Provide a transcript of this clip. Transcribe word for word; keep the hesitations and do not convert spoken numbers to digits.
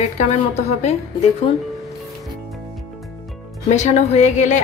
Bread ক্রামের মতো হবে। দেখুন, মেশানো হয়ে গেলে।